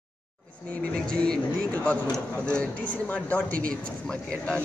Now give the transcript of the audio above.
Me Vivek G. நீங்கள் பார்த்து கொண்டிருப்பது tcinema.tv. சும்மா கேட்டால்.